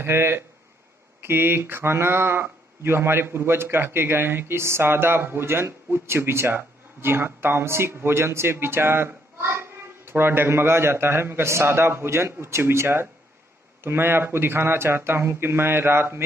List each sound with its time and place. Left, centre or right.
0.0 s speech: right